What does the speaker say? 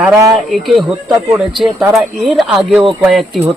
যারা একে হত্যা করেছে তারা এর আগেও কয়েকটি।